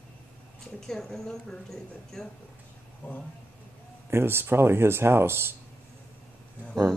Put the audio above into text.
I can't remember David Geffen's. Well, It was probably his house. Yeah. Or